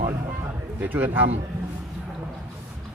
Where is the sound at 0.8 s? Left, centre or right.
Right.